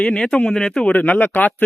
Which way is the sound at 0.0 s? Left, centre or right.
Centre.